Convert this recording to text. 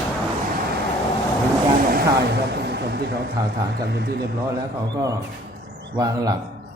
บึงกาฬหนองคายครับท่านผู้ชมที่เขาถ่ายฐานกันเป็นที่เรียบร้อยแล้วเขาก็ วางหลัก